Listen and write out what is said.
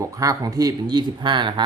บวก5คงที่เป็น 25 นะครับ